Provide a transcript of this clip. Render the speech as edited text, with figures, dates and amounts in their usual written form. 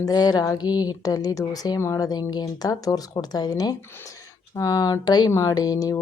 ಅಂದರೆ ರಾಗಿ ಹಿಟ್ಟಲ್ಲಿ ದೋಸೆ ಮಾಡೋದು ಹೆಂಗೆ ಅಂತ ತೋರಿಸ್ಕೊಡ್ತಾ ಇದ್ದೀನಿ. ಟ್ರೈ ಮಾಡಿ ನೀವು.